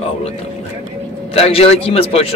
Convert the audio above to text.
A v letadle. Takže letíme společností.